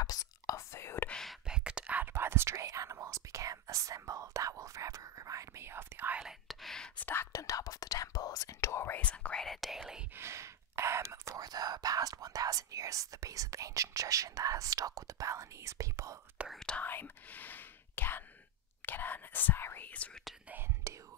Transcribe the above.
Of food picked at by the stray animals became a symbol that will forever remind me of the island. Stacked on top of the temples in doorways and created daily. For the past 1,000 years, the piece of ancient tradition that has stuck with the Balinese people through time. Canang Sari is rooted in the Hindu.